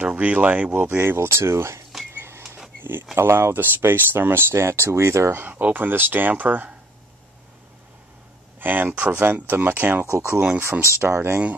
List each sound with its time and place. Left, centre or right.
0.0 s speech: right
0.8 s speech: right
2.1 s a sound: right
2.8 s speech: right
3.2 s speech: right
3.5 s speech: right
5.4 s speech: right
8.5 s speech: right
10.1 s speech: right